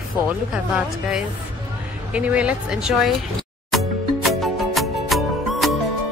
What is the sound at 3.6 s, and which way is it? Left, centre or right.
Music, centre.